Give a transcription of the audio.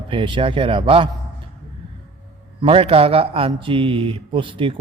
ဖယ်ရှားခဲ့တာပါ။ မရကာက အန်ဂျီပိုစတီ။